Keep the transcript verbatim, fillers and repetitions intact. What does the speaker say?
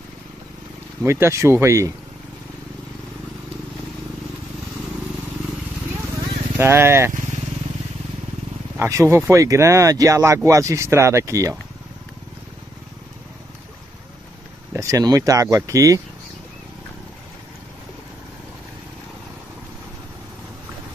Muita chuva aí. É. A chuva foi grande e alagou as estradas aqui, ó. Descendo muita água aqui.